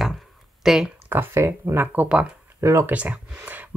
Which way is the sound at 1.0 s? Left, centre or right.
Right.